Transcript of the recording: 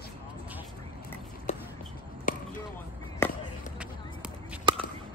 0-1.